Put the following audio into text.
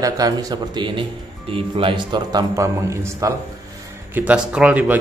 Kami seperti ini di Play Store tanpa menginstal. Kita scroll di bagian.